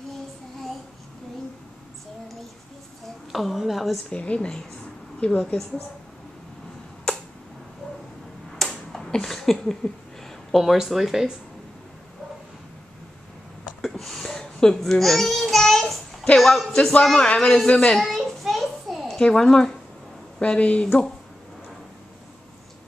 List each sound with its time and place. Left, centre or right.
3.3 s speech: centre
4.1 s a woman's voice: left
8.6 s finger snapping: centre
8.9 s a sound: centre
10.5 s speech: centre
13.7 s babbling: centre
16.3 s a woman's voice: centre
17.9 s a sound: centre
19.1 s a woman's voice: centre
20.8 s a woman's voice: centre